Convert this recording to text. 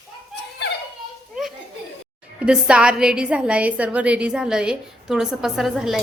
इथं सार रेडी झालाय, सर्व रेडी झालंय, थोडंसं पसारा झालाय.